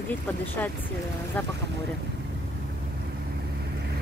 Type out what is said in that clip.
Подышать запахом моря.